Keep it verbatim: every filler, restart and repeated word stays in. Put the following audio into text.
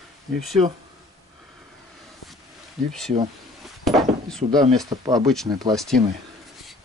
И все. И все. И сюда вместо обычной пластины.